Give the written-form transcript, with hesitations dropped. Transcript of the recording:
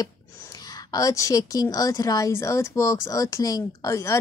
Earth shaking, earth rise, earthworks, earthling.